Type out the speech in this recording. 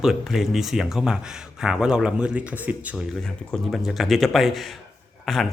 เปิดเพลงมีเสียงเข้ามา หาว่าเราละเมิดลิขสิทธิ์เฉยเลยครับทุกคนนี่บรรยากาศเดี๋ยวจะไป อาหาร